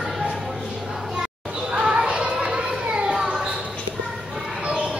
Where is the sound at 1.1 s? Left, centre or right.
Right.